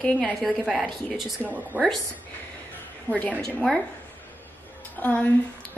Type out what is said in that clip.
And I feel like if I add heat, it's just gonna look worse or damage it more.